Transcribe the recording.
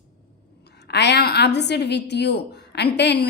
I am obsessed with you అంటే.